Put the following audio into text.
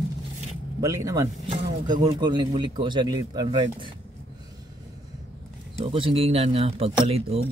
Balik naman. Ano kagulkol ni bulik ko sa left and right. So ako sing giingnan nga pagpalit og.